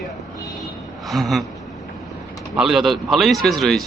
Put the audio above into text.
ভালোই স্পেস রয়েছে।